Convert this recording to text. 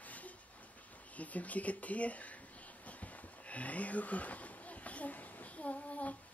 Ja, hvem ligger der? Hej, Hugo.